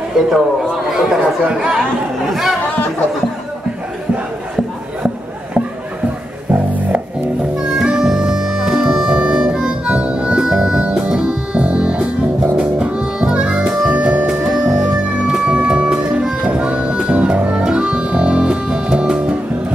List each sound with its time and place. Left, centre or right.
0.2 s a man's voice: centre
1.2 s speech: right
6.5 s music: right
7.5 s music: centre
9.2 s harmonica: centre
10.8 s music: centre
14.6 s music: centre